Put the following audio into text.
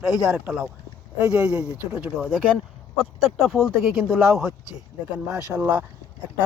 এই যে আরেকটা লাউ, এই যে এই যে এই যে ছোটো ছোটো, দেখেন প্রত্যেকটা ফুল থেকে কিন্তু লাউ হচ্ছে। দেখেন মাশাআল্লাহ একটা।